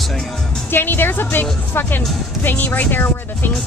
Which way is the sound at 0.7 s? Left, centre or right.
Left.